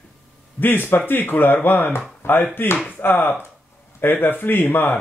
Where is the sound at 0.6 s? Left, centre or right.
Left.